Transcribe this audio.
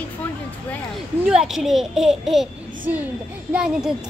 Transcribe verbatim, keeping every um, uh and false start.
four hundred twelve. No, actually, it, it seemed nine hundred.